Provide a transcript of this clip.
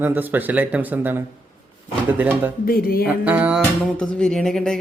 എന്താ special items എന്താണ്? എന്താ ഇതിലെന്താ? ബിരിയാണി. മുത്തസ് ബിരിയാണി ഒക്കെ ഉണ്ടാക്കി.